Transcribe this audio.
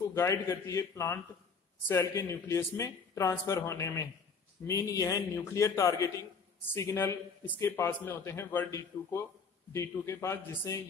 Guide करती है plant cell के न्यूक्लियस में ट्रांसफर होने में। मीन यह nuclear targeting signal इसके पास में होते हैं वर्ड D2 के पास, जिसे।